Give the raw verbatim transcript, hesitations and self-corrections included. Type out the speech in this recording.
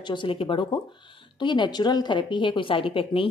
बच्चों से लेकर बड़ों को। तो ये नेचुरल थेरेपी है, कोई साइड इफेक्ट नहीं।